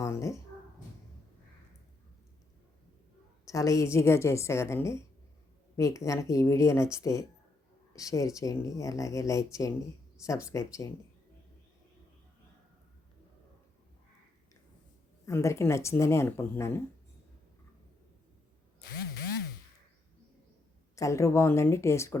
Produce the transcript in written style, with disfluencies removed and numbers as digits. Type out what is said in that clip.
బాగుంది. చాలా ఈజీగా చేస్తా కదండి. మీకు కనుక ఈ వీడియో నచ్చితే షేర్ చేయండి, అలాగే లైక్ చేయండి, సబ్స్క్రైబ్ చేయండి. అందరికీ నచ్చిందని అనుకుంటున్నాను. కలరు బాగుందండి, టేస్ట్ కూడా.